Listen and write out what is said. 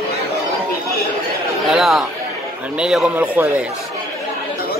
Hala, al medio como el jueves.